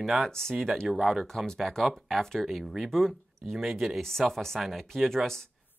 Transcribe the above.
Do not see that your router comes back up after a reboot. You may get a self-assigned IP address.